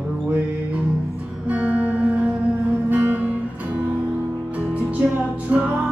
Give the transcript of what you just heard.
Way to kept trying.